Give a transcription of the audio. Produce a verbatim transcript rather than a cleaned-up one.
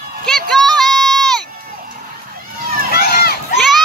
Keep going! Yeah!